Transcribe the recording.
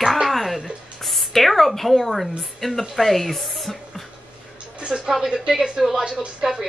God. Scarab horns in the face. This is probably the biggest zoological discovery.